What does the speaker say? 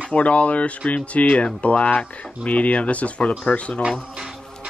$4 Scream Tee and black medium. This is for the personal.